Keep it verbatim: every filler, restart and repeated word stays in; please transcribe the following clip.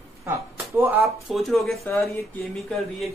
हाँ, तो आप सोच रहे होगे सर ये केमिकल रिएक्शन।